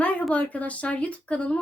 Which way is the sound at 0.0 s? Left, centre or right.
Left.